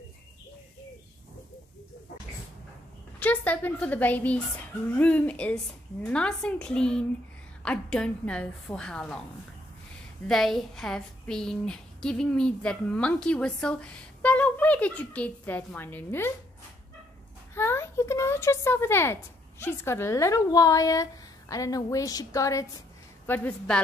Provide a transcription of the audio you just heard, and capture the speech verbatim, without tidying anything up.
Just open for the babies. Room is nice and clean. I don't know for how long. They have been giving me that monkey whistle. Bella, where did you get that, my nunu? Huh? You can hurt yourself with that. She's got a little wire. I don't know where she got it, but with Bella.